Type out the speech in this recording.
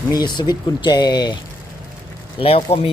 มีสวิตช์กุญแจ แล้วก็มี